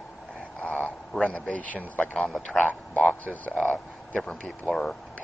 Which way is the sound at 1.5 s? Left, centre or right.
Left.